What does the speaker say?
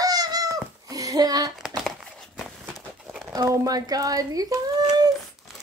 Oh my God, you guys.